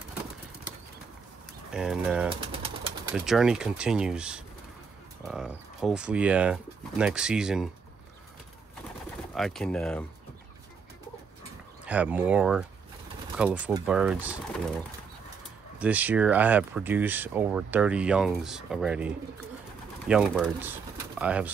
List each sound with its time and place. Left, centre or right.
1.7 s speech: centre
2.4 s a sound: centre
3.3 s speech: centre
9.3 s speech: centre
11.8 s speech: centre
15.8 s speech: centre